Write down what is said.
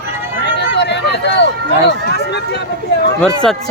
વરસાદ.